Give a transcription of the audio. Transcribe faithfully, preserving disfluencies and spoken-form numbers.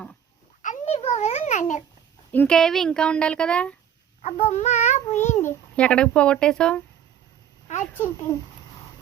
అన్ని బొమ్మలు నన్ను. ఇంకా ఏవి ఇంకా ఉండాలి కదా. ఆ బొమ్మ పోయింది. ఎక్కడికి పోగొట్టేసావు? ఆ చింపింది.